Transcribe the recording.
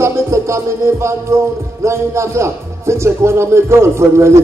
Me take a minivan round 9 o'clock. Fi check one of my girlfriend when.